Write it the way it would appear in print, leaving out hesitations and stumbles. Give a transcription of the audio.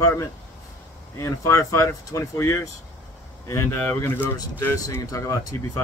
Department and a firefighter for 24 years. And we're going to go over some dosing and talk about TB5.